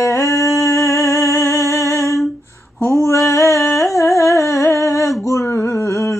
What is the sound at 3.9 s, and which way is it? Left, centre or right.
Humming, left.